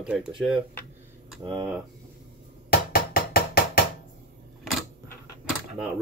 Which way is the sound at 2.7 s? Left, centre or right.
Left.